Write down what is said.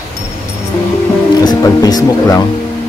Kasi pag Facebook lang,